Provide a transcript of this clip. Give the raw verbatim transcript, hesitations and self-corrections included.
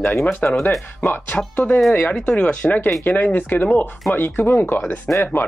なりましたので、まあ、チャットでね、やり取りはしなきゃいけないんですけども、まあ、幾分かはですね、まあ、